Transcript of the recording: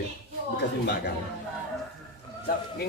Bekas emak kau.